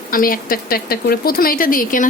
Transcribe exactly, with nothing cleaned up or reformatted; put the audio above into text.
আমি একটা একটা একটা করে প্রথমে এটা দিয়ে কেনা।